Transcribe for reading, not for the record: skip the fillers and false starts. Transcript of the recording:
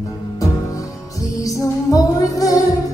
Please no more than.